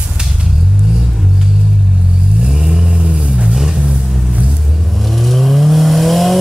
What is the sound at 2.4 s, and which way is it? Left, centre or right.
Vehicle, centre.